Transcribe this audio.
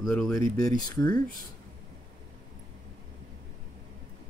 Little itty bitty screws.